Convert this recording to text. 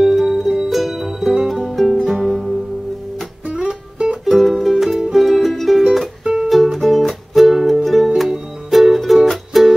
(no speech)